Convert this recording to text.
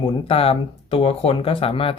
มุนตามตัวคนก็สามารถ